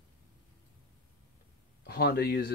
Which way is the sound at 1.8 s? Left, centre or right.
Left.